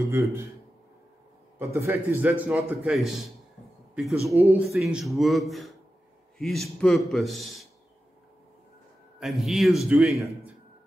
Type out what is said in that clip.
Good. But the fact is that's not the case, because all things work His purpose and He is doing it.